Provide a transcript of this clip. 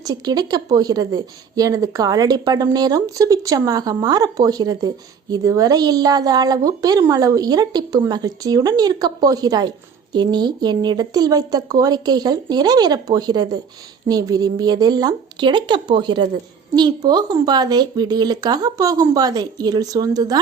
கிடைக்கப் போகிறது. எனது காலடி படும் நேரம் சுபிட்சமாக மாறப்போகிறது. இதுவரை இல்லாத அளவு பெருமளவு இரட்டிப்பு மகிழ்ச்சியுடன் இருக்கப் போகிறாய். இனி என்னிடத்தில் வைத்த கோரிக்கைகள் நிறைவேறப் போகிறது. நீ விரும்பியதெல்லாம் கிடைக்கப் போகிறது. நீ போகும் பாதை விடியலுக்காக போகும் பாதை, இருள் சூழ்ந்துதான்.